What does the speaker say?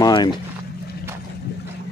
Mind.